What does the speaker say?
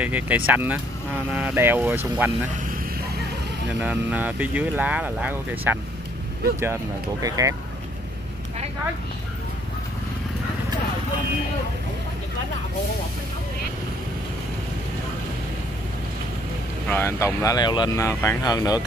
Cây xanh á, nó đeo xung quanh á, cho nên phía dưới lá là lá của cây xanh, phía trên là của cây khác. Rồi anh Tùng đã leo lên khoảng hơn nửa.